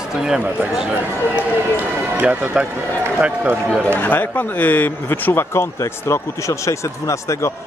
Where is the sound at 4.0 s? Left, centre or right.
Left.